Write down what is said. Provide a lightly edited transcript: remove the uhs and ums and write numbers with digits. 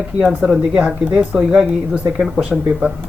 Key answer ಒಂದಿಗೆ ಹಾಕಿದ್ದೆ. So ಹೀಗಾಗಿ ಇದು second question paper.